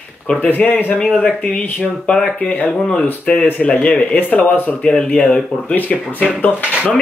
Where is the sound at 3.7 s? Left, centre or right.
Left.